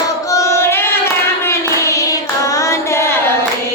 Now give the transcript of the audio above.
ગોકુળ ગામની ગોંદરે.